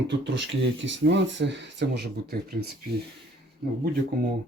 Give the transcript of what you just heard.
Тут трошки є якісь нюанси. Це може бути, в принципі, ну, в будь-якому.